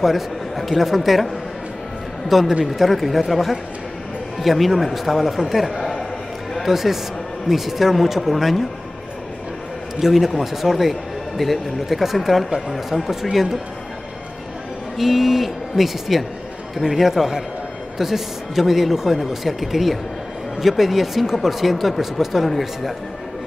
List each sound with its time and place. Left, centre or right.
0.0 s speech: centre
2.6 s speech: centre
2.9 s speech: centre
9.9 s speech: centre
12.0 s speech: centre
12.4 s speech: centre
12.7 s speech: centre
15.0 s speech: centre